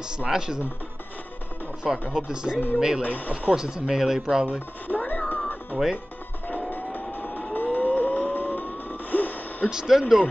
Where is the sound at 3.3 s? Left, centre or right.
Centre.